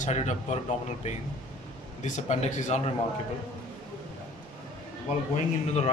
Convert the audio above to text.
Sided upper abdominal pain. This appendix is unremarkable. While going into the